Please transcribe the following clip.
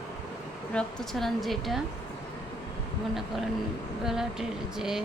রক্ত ছড়ান যেটা মনে করেন ব্লাডের যে।